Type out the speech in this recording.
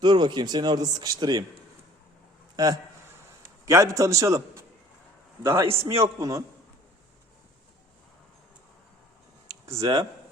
Dur bakayım, seni orada sıkıştırayım. Heh. Gel bir tanışalım. Daha ismi yok bunun. Kızım.